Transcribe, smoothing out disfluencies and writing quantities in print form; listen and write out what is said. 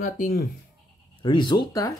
Ating resulta.